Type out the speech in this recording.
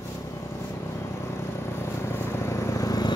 (no speech)